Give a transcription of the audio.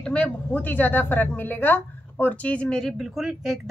में बहुत ही ज़्यादा फर्क मिलेगा और चीज़ मेरी बिल्कुल एकदम।